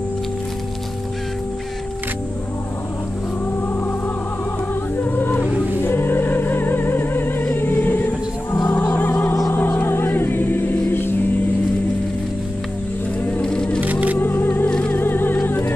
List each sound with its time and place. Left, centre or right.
4.9 s music: left
8.0 s music: left
8.7 s music: left
9.8 s choir: left
10.9 s a sound: left
13.4 s music: centre
14.2 s music: left